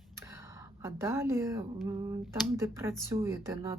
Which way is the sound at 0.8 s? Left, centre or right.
Centre.